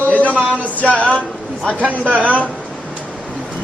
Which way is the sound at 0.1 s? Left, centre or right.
Left.